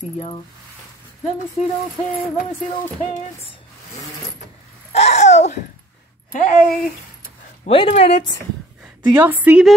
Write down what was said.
See y'all. Let me see those hands. Let me see those hands. Oh, hey. Wait a minute. Do y'all see this?